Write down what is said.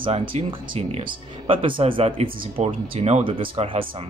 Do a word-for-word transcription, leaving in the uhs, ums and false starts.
Design team continues. But besides that, it is important to know that this car has some